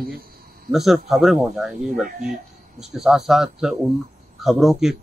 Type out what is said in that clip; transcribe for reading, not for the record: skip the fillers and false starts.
न सिर्फ खबरें पहुंचाएंगे बल्कि उसके साथ साथ उन खबरों के।